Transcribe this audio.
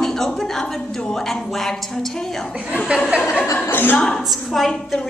The open oven door and wagged her tail. Not quite the